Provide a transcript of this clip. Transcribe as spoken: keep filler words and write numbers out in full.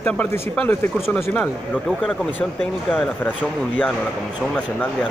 Están participando de este curso nacional. Lo que busca la Comisión Técnica de la Federación Mundial o la Comisión Nacional de